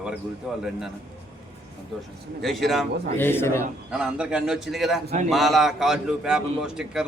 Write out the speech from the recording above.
ఎవరికి గురితే వాళ్ళు రండి నాన్న. సంతోషం. జై శ్రీరామ్. జై శ్రీరామ్. నాన్న అందరికీ అన్నీ వచ్చింది కదా, మాల, కార్డులు, పేపర్లు, స్టిక్కర్లు.